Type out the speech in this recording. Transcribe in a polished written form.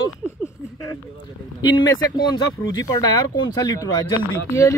इनमें से कौन सा फ्रूजी पड़ रहा है और कौन सा लीटर है? जल्दी।